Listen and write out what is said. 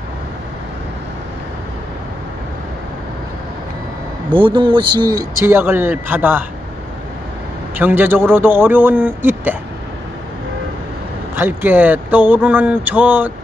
모든 것이 제약을 받아 경제적으로도 어려운 이때 밝게 떠오르는 저